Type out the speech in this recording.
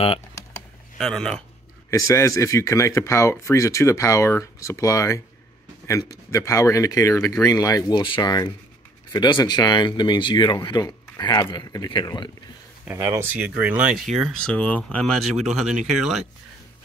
I don't know. It says if you connect the power freezer to the power supply and the power indicator, the green light will shine. If it doesn't shine, that means you don't have the indicator light. And I don't see a green light here, so I imagine we don't have the indicator light.